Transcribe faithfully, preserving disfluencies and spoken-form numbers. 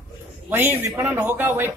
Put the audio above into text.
वहीं विपणन होगा, वहीं।